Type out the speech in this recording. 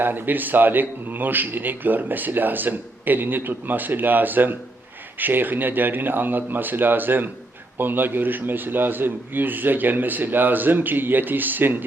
Yani bir salik mürşidini görmesi lazım, elini tutması lazım, şeyhine derdini anlatması lazım, onunla görüşmesi lazım, yüz yüze gelmesi lazım ki yetişsin.